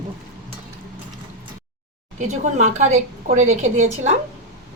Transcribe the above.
কিছুক্ষণ মাখা করে রেখে দিয়েছিলাম।